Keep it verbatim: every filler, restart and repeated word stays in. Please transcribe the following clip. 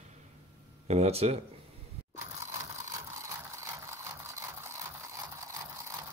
And that's it.